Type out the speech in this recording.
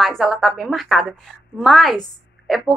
Mas ela tá bem marcada. Mas é